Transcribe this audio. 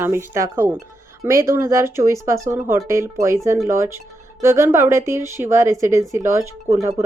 आमिष दाखवून मे 2024 पासून hotel poison lodge, गगनबावड्यातील Shiva residency lodge, Kolhapur.